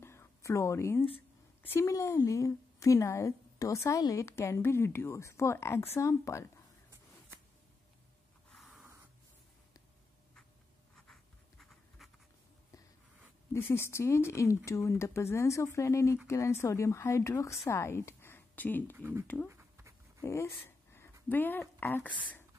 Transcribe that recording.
Fluorines. Similarly, phenyl tosylate can be reduced. For example, this is changed into, in the presence of nickel and sodium hydroxide, change into this, where X